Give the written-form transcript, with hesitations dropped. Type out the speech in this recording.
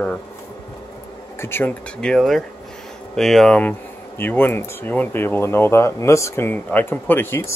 Or ka-chunk together. They you wouldn't be able to know that. And this I can put a heat